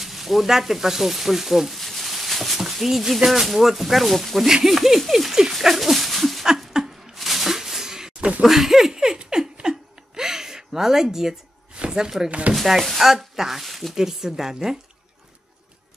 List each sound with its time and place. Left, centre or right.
0.0 s speech: centre
4.6 s dog: centre
7.2 s a sound: centre
8.4 s laughter: centre
11.7 s a sound: centre
12.3 s speech: right
12.5 s speech: centre